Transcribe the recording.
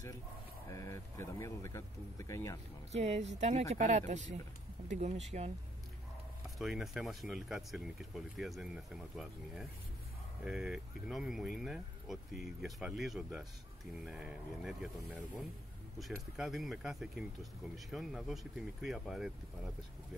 31 Δωδεκάτου 19, θυμάμαι. Και ζητάνε και παράταση από την Κομισιόν. Αυτό είναι θέμα συνολικά της ελληνικής πολιτείας, δεν είναι θέμα του ΑΔΜΗΕ. Η γνώμη μου είναι ότι διασφαλίζοντας την διενέργεια των έργων, ουσιαστικά δίνουμε κάθε κίνητρο στην Κομισιόν να δώσει τη μικρή απαραίτητη παράταση που χρειάζεται.